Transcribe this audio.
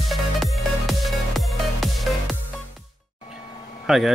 Hi guys.